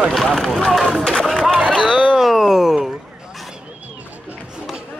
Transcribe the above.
Yo.